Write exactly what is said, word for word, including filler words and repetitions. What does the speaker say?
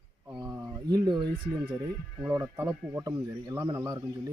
Yield வைஸ்லேயும் சரி, உங்களோட தளப்பு ஓட்டமும் சரி, எல்லாமே நல்லா இருக்குன்னு சொல்லி.